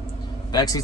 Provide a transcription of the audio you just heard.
Back seat.